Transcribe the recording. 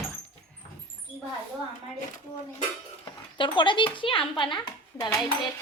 কি ভালো, আমার একটুও নেই। তোর করে দিচ্ছি আমপানা, দাঁড়াই প্লেট।